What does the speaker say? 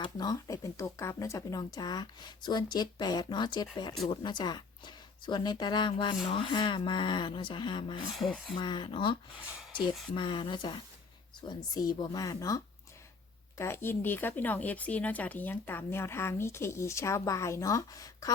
บเนาะได้เป็นตัวกลับเนาะจ้ะพี่น้องจ้าส่วน 78เนาะ78หลุดเนาะจ้ะ ส่วนในตารางวันเนาะ5มาเนาะจ้ะ5มา6มาเนาะ7มาเนาะจ้ะ ส่วน4บ่มาเนาะ ก็ยินดีกับพี่น้อง FC เนาะจ้ะที่ยังตามแนวทางนี้เคอีเช้าบ่ายเนาะเข้า